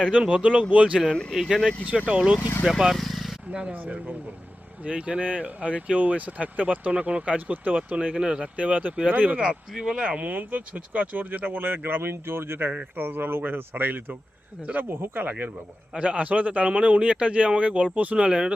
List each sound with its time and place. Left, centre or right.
0.1 s speech: centre
1.0 s speech: centre
1.3 s speech: centre
2.0 s speech: centre
2.6 s speech: centre
3.5 s speech: right
9.4 s speech: centre